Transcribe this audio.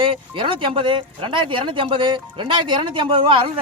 250, 2250, 2250 ரூபா. அருள்.